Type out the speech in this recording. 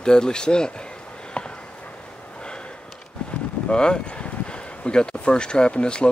Deadly set. All right, we got the first trap in this